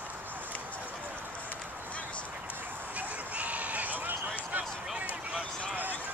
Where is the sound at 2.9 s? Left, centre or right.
Right.